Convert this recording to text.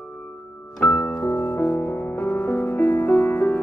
(no speech)